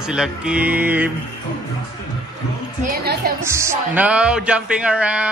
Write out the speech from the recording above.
Sila Kim. Ayan na, tapos No jumping around.